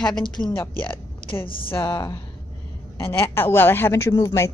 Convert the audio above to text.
Haven't cleaned up yet because well, I haven't removed my